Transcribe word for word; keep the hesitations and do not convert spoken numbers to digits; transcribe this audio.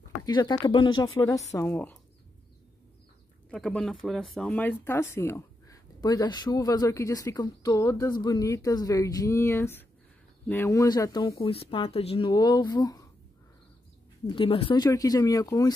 Aqui já tá acabando já a floração, ó. Tá acabando a floração, mas tá assim, ó. Depois da chuva, as orquídeas ficam todas bonitas, verdinhas, né? Umas já estão com espata de novo. Tem bastante orquídea minha com